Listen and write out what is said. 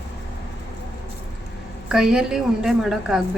ಕೈಯಲ್ಲಿ ಉಂಡೆ ಮಾಡೋಕ್ಕಾಗಬೇಕು.